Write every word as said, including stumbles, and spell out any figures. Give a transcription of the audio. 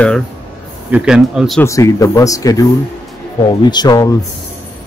Here you can also see the bus schedule for which all.